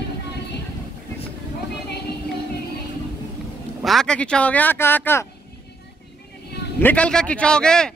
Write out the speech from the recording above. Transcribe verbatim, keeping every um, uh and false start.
आका खिंचाओगे, आका आका निकल कर खिंचाओगे।